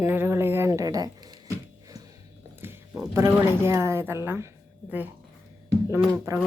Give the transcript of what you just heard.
പിന്നെ ഒരു ഗുളിക ഉണ്ട് ഇവിടെ. മൂപ്പറ ഗുളിക ഇതെല്ലാം ഇത് എല്ലാം മൂപ്പറ.